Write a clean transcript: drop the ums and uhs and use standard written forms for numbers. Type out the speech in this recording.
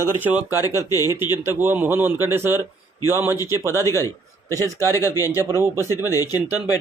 नगरसेवक, कार्यकर्ते, हितचिंतक व मोहन वनखंडे सर, युवा मंचचे पदाधिकारी तसेच कार्यकर्ते यांच्या प्रमुख उपस्थितीमध्ये चिंतन बैठक.